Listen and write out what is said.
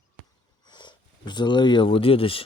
Залив я води десь.